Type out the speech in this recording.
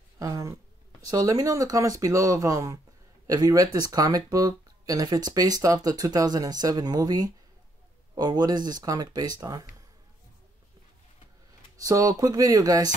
So let me know in the comments below if you read this comic book and if it's based off the 2007 movie, or what is this comic based on. So quick video, guys.